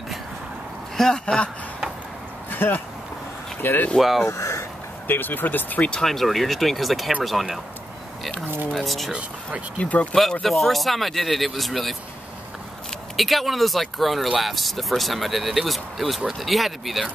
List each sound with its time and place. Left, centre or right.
0.9 s speech: centre
2.5 s speech: left
4.3 s a sound: left
5.0 s speech: left
5.9 s speech: centre
9.8 s speech: left
10.4 s speech: centre
13.1 s speech: centre